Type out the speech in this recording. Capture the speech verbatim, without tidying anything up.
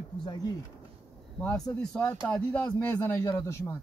پوزگی. مقصد این ساعت تهدید است، می‌زنه اینجا را دشمن.